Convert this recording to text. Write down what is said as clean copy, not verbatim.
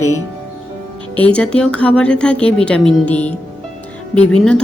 এই জাতীয় খাবারে থাকে ভিটামিন ডি। বিভিন্ন।